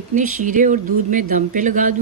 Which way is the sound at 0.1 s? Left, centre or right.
Right.